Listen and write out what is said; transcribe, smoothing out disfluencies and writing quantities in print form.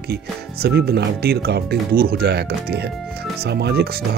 की सभी बनावटी रुकावटें दूर हो जाया करती हैं। सामाजिक सुधार।